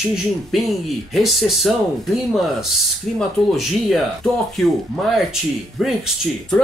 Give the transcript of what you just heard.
Xi Jinping, recessão, climas, climatologia, Tóquio, Marte, BRICS,